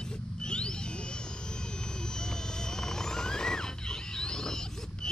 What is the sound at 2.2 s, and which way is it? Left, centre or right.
Music, centre.